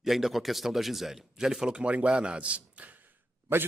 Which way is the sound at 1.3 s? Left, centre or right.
Centre.